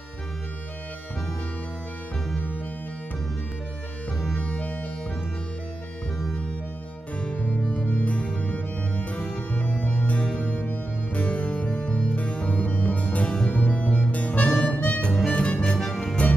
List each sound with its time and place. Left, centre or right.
4.4 s music: left
7.2 s music: left
15.3 s music: left